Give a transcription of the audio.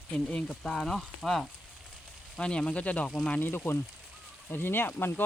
เห็นเองกับตาเนาะว่าเนี่ยมันก็จะดอกประมาณนี้ทุกคน แต่ทีเนี้ยมันก็